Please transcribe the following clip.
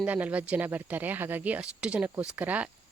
40 ಜನ ಬರ್ತಾರೆ. ಹಾಗಾಗಿ ಅಷ್ಟು ಜನಕ್ಕೋಸ್ಕರ.